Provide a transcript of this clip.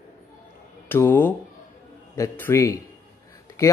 2, the 3. Ke.